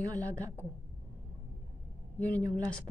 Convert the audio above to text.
Yung alaga ko. Yun yung last.